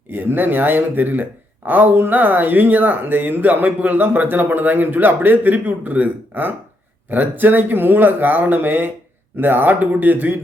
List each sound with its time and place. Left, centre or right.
0.1 s speech: right